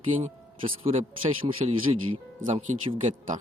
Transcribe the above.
Pień, przez które przejść musieli Żydzi zamknięci w gettach.